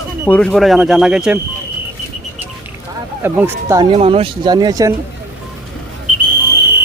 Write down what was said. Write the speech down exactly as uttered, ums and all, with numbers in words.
পুরুষ বলে জানা জানা গেছে এবং স্থানীয় মানুষ জানিয়েছেন।